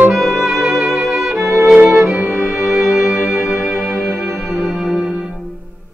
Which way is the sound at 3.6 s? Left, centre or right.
Centre.